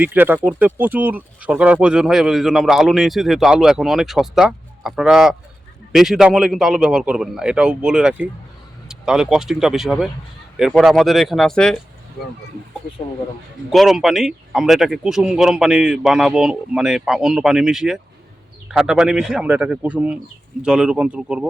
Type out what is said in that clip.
বিক্রিয়াটা করতে প্রচুর শর্করার প্রয়োজন হয় এবং এই জন্য আমরা আলু নিয়েছি। যেহেতু আলু এখন অনেক সস্তা, আপনারা বেশি দাম হলে কিন্তু আলু ব্যবহার করবেন না, এটাও বলে রাখি, তাহলে কস্টিংটা বেশি হবে। এরপর আমাদের এখানে আছে গরম পানি। আমরা এটাকে কুসুম গরম পানি বানাবো, মানে অন্য পানি মিশিয়ে, ঠান্ডা পানি মিশিয়ে আমরা এটাকে কুসুম জলে রূপান্তর করব।